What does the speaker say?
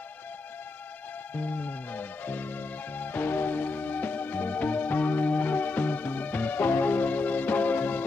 (no speech)